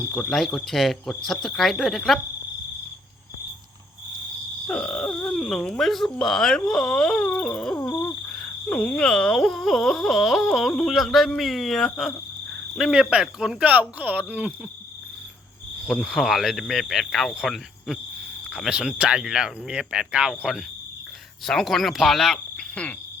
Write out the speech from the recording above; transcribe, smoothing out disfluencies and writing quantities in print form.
กดไลค์กดแชร์กด Subscribe ด้วยนะครับ หนูไม่สบายพ่อ หนูเหงา หนูอยากได้เมีย ได้เมีย8 คน9 คน คนห่าเลยได้เมีย8 9 คน เขาไม่สนใจอยู่แล้วเมีย8 9 คน สองคนก็พอแล้ว